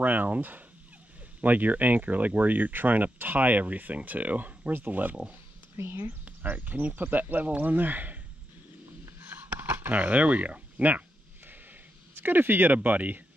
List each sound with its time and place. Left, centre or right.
0.0 s speech: right
5.8 s speech: right
6.2 s speech: right
9.3 s a sound: right
12.2 s speech: right
12.7 s speech: right